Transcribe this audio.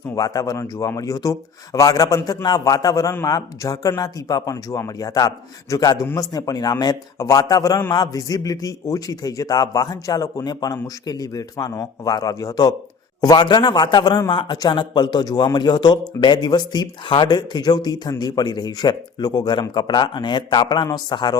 વાતાવરણ જોવા મળ્યું હતું. વાગરા પંથકના વાતાવરણમાં ઝાકળના ટીપા પણ જોવા મળ્યા હતા. જોકે આ ધુમ્મસને પરિણામે વાતાવરણમાં વિઝિબિલિટી ઓછી થઈ જતા વાહન ચાલકોને પણ મુશ્કેલી વેઠવાનો વારો આવ્યો હતો. વાગરાના વાતાવરણમાં અચાનક પલટો જોવા મળ્યો હતો. 2 દિવસથી હાડ થીજવતી ઠંડી પડી રહી છે. લોકો ગરમ કપડાં અને તાપણાનો સહારો.